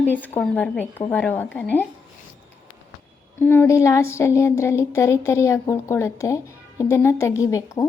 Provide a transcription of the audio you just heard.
ಬೀಸ್ಕೊಂಡು ಬರಬೇಕು ಬರುವಾಗನೇ. ನೋಡಿ, ಲಾಸ್ಟಲ್ಲಿ ಅದರಲ್ಲಿ ತರಿ ತರಿಯಾಗಿ ಉಳ್ಕೊಳ್ಳುತ್ತೆ, ಇದನ್ನು ತೆಗಿಬೇಕು.